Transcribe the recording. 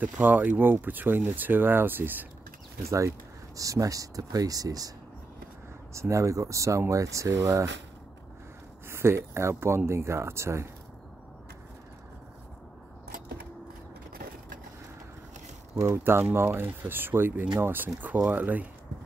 The party wall between the two houses as they smashed it to pieces. So now we've got somewhere to fit our bonding gutter to. Well done, Martin, for sweeping nice and quietly.